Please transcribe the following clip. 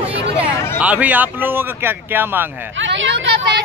अभी आप लोगों का क्या क्या मांग है? हम लोग का।